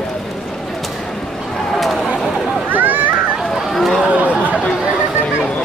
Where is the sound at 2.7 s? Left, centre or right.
Right.